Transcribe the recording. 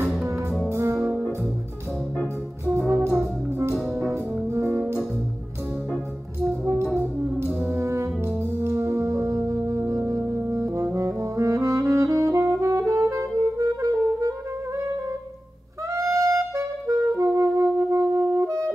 (no speech)